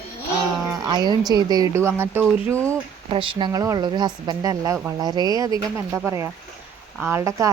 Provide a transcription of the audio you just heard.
Iron ചെയ്തേ ഇടൂ, അങ്ങനത്തെ ഒരു പ്രശ്നങ്ങളും ഉള്ളൊരു ഹസ്ബൻഡല്ല. വളരെയധികം എന്താ പറയുക, ആളുടെ.